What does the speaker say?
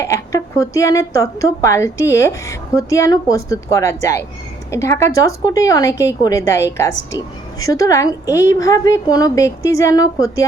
একটা খতিয়ানের তথ্য পাল্টিয়ে খতিয়ানও প্রস্তুত করা যায়। ঢাকা জজ কোর্টেই অনেকেই করে দেয় এই কাজটি। সুতরাং এইভাবে কোনো ব্যক্তি যেন খতিয়ান।